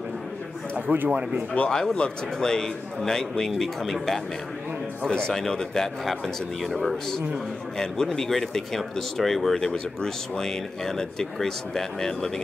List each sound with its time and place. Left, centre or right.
0.7 s speech: right
1.5 s speech: left
2.0 s speech: centre
7.7 s speech: centre